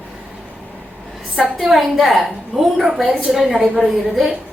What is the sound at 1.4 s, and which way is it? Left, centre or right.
A woman's voice, centre.